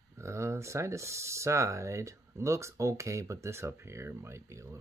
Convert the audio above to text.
Side to side looks okay, but this up here might be a little.